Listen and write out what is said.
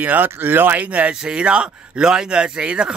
Loại nghệ sĩ đó, loại nghệ sĩ nó.